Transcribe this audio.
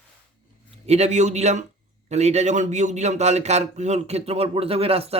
এটা বিয়োগ দিলাম, তাহলে এটা যখন বিয়োগ দিলাম তাহলে কার ক্ষেত্রফল পড়ে থাকবে? রাস্তা।